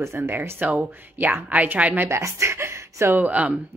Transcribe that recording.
Was in there. So yeah, I tried my best. So.